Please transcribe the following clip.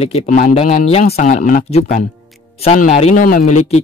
Memiliki pemandangan yang sangat menakjubkan. San Marino memiliki